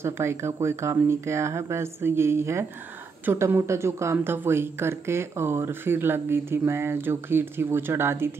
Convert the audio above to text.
सफाई का कोई काम नहीं किया है, बस यही है छोटा मोटा जो काम था वही करके और फिर लग गई थी मैं, जो खीर थी वो चढ़ा दी थी।